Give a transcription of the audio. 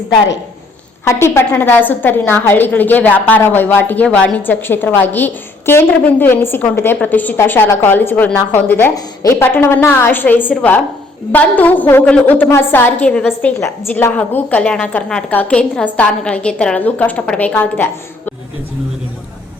ಇದ್ದಾರೆ. ಹಟ್ಟಿ ಪಟ್ಟಣದ ಸುತ್ತಲಿನ ಹಳ್ಳಿಗಳಿಗೆ ವ್ಯಾಪಾರ ವಹಿವಾಟಿಗೆ ವಾಣಿಜ್ಯ ಕ್ಷೇತ್ರವಾಗಿ ಕೇಂದ್ರ ಬಿಂದು ಎನ್ನಿಸಿಕೊಂಡಿದೆ. ಪ್ರತಿಷ್ಠಿತ ಶಾಲಾ ಕಾಲೇಜುಗಳನ್ನು ಹೊಂದಿದೆ. ಈ ಪಟ್ಟಣವನ್ನ ಆಶ್ರಯಿಸಿರುವ ಬಂದು ಹೋಗಲು ಉತ್ತಮ ಸಾರಿಗೆ ವ್ಯವಸ್ಥೆ ಇಲ್ಲ. ಜಿಲ್ಲಾ ಹಾಗೂ ಕಲ್ಯಾಣ ಕರ್ನಾಟಕ ಕೇಂದ್ರ ಸ್ಥಾನಗಳಿಗೆ ತೆರಳಲು ಕಷ್ಟಪಡಬೇಕಾಗಿದೆ. ಚಿನ್ನದ.